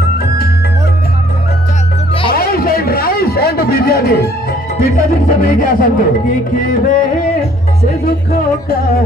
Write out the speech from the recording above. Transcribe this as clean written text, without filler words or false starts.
Ice and rice and biryani ତିନିଟା ଜିନିଷ ନେଇକି ଆସନ୍ତୁ। କି କେବେ ସେ ଦୁଃଖ।